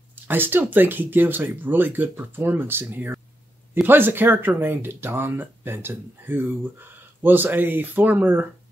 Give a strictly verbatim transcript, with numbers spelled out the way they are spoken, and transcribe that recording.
I still think he gives a really good performance in here. He plays a character named Don Benton, who was a former